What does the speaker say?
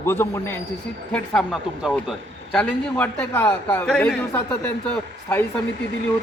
गोजमगुंडे यांच्याशी थेट सामना तुमचा होतोय. चॅलेंजिंग वाटतंय का? लई दिवसाचं त्यांचं स्थायी समिती दिली होती.